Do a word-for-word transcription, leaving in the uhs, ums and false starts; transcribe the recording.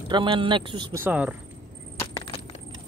Ultraman Nexus besar.